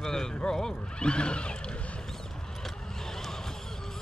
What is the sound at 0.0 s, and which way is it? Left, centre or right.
Horse, centre.